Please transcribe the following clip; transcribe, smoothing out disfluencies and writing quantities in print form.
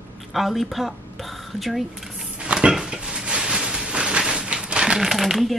Olipop drinks. Then some vegan.